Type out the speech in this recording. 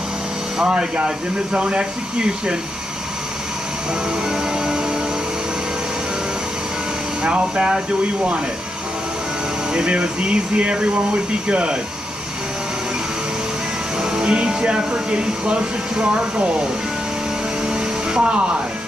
All right, guys, in the zone execution. How bad do we want it? If it was easy, everyone would be good. Each effort getting closer to our goal. 5.